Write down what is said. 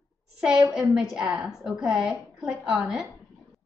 Save image as, okay? Click on it.